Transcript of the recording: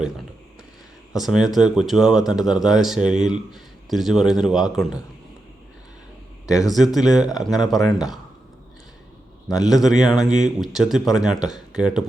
പറയുന്നുണ്ട്. ആ സമയത്ത് കൊച്ചുവാവ തന്റെ തനതായ ശൈലിയിൽ തിരിച്ചു പറയുന്നൊരു വാക്കുണ്ട്, രഹസ്യത്തിൽ അങ്ങനെ പറയണ്ട, നല്ല തെറിയാണെങ്കിൽ ഉച്ചത്തിൽ പറഞ്ഞാട്ടെ കേട്ട്.